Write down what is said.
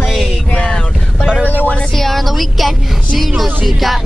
Playground. But I really want to see her on the weekend. You know she got.